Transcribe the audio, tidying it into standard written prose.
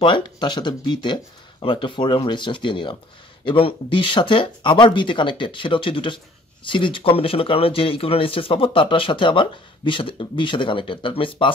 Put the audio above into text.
Point, তার সাথে বিতে আমরা একটা 4 ওহম রেজিস্ট্যান্স দিয়ে নিলাম, এবং ডির সাথে আবার বিতে কানেক্টেড, সেটা হচ্ছে দুটো সিরিজ কম্বিনেশনের কারণে যে ইকুইভ্যালেন্ট রেজিস্ট্যান্স পাবো তারটার সাথে আবার বির সাথে connected. That means 5।